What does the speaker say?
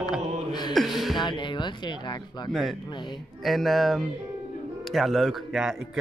Nou nee hoor, geen raakvlakken. Nee. Nee. En ja, leuk. Ja, ik.